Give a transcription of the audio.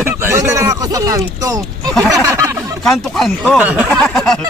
Doon na lang ako sa kanto. Kanto-kanto.